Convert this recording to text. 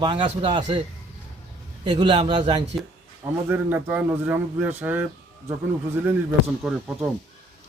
ভাঙাচুরা আছে, এগুলো আমরা জানছি। আমাদের নেতা নজির আহমদ ভূঁইয়া সাহেব যখন উপজেলা নির্বাচন করে প্রথম,